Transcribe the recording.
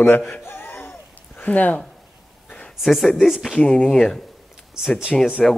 Né? Não. Você, desde pequenininha, você tinha